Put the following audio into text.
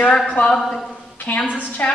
Sierra Club Kansas chapter.